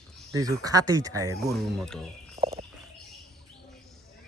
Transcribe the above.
কিছু খাতেই থাকে গরুর মতো।